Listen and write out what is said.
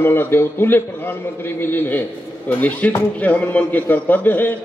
हमन ला देवतुल्य प्रधानमंत्री मिलिन हे, तो निश्चित रूप से हमन मन के कर्तव्य है।